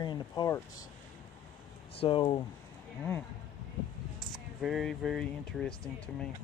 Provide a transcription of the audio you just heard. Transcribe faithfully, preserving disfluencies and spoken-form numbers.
The parts. So, mm, very, very interesting to me.